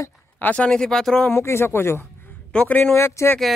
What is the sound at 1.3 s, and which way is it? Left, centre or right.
Speech, left.